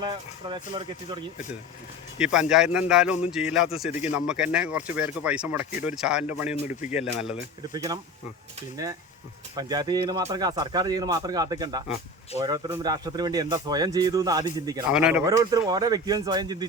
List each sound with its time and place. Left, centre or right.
0.0 s speech: centre
2.1 s speech: centre
7.7 s speech: centre
14.8 s speech: centre
15.2 s speech: centre